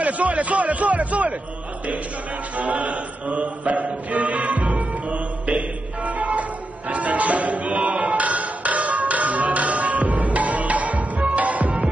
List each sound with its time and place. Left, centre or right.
0.0 s speech: right
2.5 s music: right